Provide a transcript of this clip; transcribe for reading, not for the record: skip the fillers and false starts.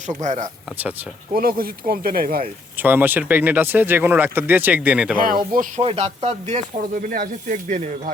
দর্শক ভাইরা। আচ্ছা আচ্ছা, কোনো কিছু কমতে নেই ভাই। 6 মাসের প্রেগনেন্ট আছে, যে কোনো ডাক্তার দিয়ে চেক দিয়ে নিতে পারবে। হ্যাঁ অবশ্যই ডাক্তার দিয়ে সরজমিনে আসে চেক দিয়ে নেবে ভাই।